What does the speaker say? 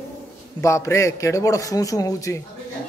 ବାପରେ, କେଡ଼େ ବଡ଼ ସୁଁ ସୁଁ ହଉଛି।